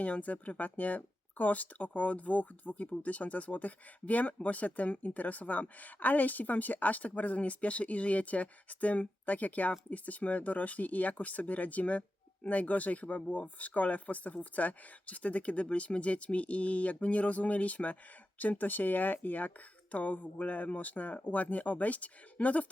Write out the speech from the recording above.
Pieniądze prywatnie. Koszt około 2-2,5 tysiąca złotych. Wiem, bo się tym interesowałam. Ale jeśli Wam się aż tak bardzo nie spieszy i żyjecie z tym, tak jak ja, jesteśmy dorośli i jakoś sobie radzimy. Najgorzej chyba było w szkole, w podstawówce, czy wtedy, kiedy byliśmy dziećmi i jakby nie rozumieliśmy, czym to się je i jak to w ogóle można ładnie obejść, no to